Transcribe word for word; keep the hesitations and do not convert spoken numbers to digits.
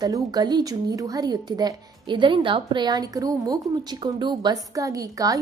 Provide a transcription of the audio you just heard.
ಗಲೀಜು ನೀರು ಹರಿಯುತ್ತಿದೆ. ಇದರಿಂದ ಪ್ರಯಾಣಿಕರು ಮೂಗು ಮುಚ್ಚಿಕೊಂಡು ಬಸ್ಗಾಗಿ ಕಾಯುವ.